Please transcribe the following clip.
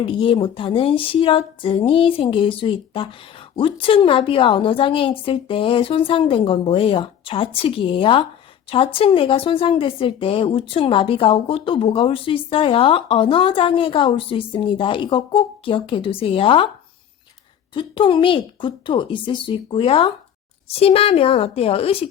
이해 못하는 실어증이 생길 수 있다. 우측 마비와 언어장애 있을 때 손상된 건 뭐예요? 좌측이에요. 좌측 뇌가 손상됐을 때 우측 마비가 오고 또 뭐가 올 수 있어요? 언어장애가 올 수 있습니다. 이거 꼭 기억해 두세요. 두통 및 구토 있을 수 있고요. 심하면 어때요? 의식